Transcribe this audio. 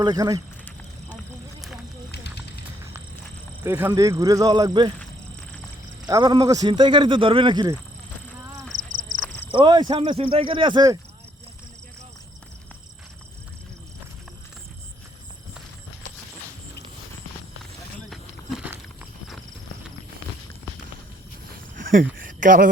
এখানে তো এখান দিয়ে ঘুরে যাওয়া লাগবে। আবার আমাকে ছিনতাইকারী তো ধরবে নাকি রে? ওই সামনে ছিনতাইকারী আছে। কারা?